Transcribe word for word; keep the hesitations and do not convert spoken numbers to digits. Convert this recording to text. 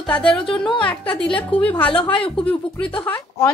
তাদের জন্য একটা দিলে খুবই ভালো হয় ও খুবই উপকৃত হয়।